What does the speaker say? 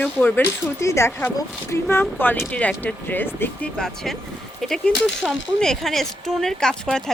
করবেন। শুরুতেই দেখাবো প্রিমিয়াম কোয়ালিটির একটা ড্রেস, দেখতেই পাচ্ছেন। এটা কিন্তু সম্পূর্ণ এখানে স্টোনের কাজ করা।